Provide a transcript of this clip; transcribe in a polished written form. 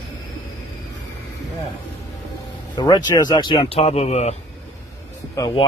Yeah. The red chair is actually on top of a